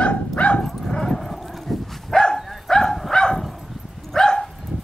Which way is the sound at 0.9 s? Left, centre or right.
Centre.